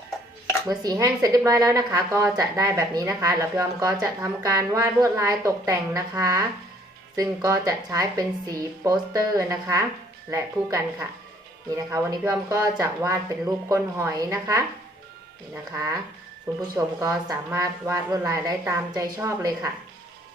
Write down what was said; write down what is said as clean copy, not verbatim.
เมื่อสีแห้งเสร็จเรียบร้อยแล้วนะคะ ก็จะได้แบบนี้นะคะแล้วพี่อ้อมก็จะทำการวาดลวดลายตกแต่งนะคะ ซึ่งก็จะใช้เป็นสีโปสเตอร์นะคะ และพู่กันค่ะ นี่นะคะ วันนี้พี่อ้อมก็จะวาดเป็นรูปก้นหอยนะคะ นี่นะคะ คุณผู้ชมก็สามารถวาดลวดลายได้ตามใจชอบเลยค่ะ